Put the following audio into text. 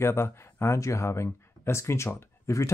Together and you're having a screenshot. If you